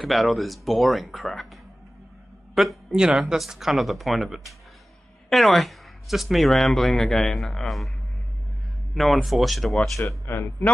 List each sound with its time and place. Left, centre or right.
0.0 s a man's voice: centre
8.9 s speech: centre
9.9 s speech: left
10.3 s speech: left